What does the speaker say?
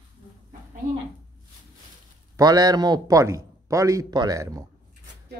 Na, menj innen. Palermo, Pali. Pali, Palermo.